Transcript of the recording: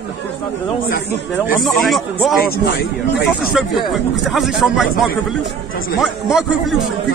It doesn't strengthen your point because it hasn't shown microevolution. Microevolution.